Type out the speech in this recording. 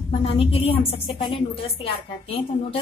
बनाने के लिए हम सबसे पहले नूडल्स तैयार करते हैं। तो नूडल्स